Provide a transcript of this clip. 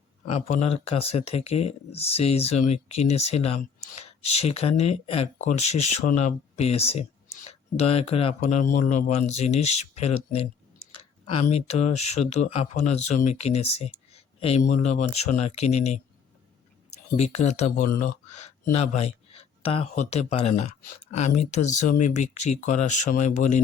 আপনার কাছে থেকে যেই জমি কিনেছিলাম সেখানে এক কলসি সোনা পেয়েছি। দয়া করে আপনার মূল্যবান জিনিস ফেরত নিন। আমি তো শুধু আপনার জমি কিনেছি, এই মূল্যবান সোনা কিনিনি। বিক্রেতা বলল, না ভাই, তা হতে পারে না। আমি তো জমি বিক্রি করার সময় বলিনি।